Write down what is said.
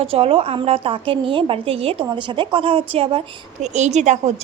চলো আমরা তাকে নিয়ে বাড়িতে গিয়ে তোমাদের সাথে কথা হচ্ছে আবার। তো এই যে দেখো।